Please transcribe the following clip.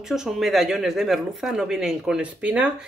Son medallones de merluza, no vienen con espina.